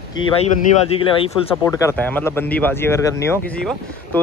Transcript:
कि भाई बंदीबाजी के लिए भाई फुल सपोर्ट करते हैं, मतलब बंदीबाजी अगर करनी हो किसी को तो।